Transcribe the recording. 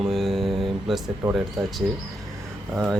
3 இம்ப்ளர் செட்டோடு எடுத்தாச்சு.